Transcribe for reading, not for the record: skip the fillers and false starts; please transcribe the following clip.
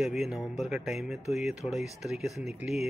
अभी ये नवंबर का टाइम है तो ये थोड़ा इस तरीके से निकली है।